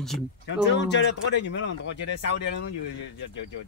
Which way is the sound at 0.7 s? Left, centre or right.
Left.